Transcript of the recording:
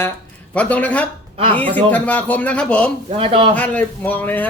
ฟันธงนะครับ อ่ะ 20 ฟันธง ธันวาคมนะครับผม ยังไงต่อ ท่านเลยมองเลยฮะ